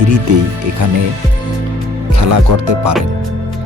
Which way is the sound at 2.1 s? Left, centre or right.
Right.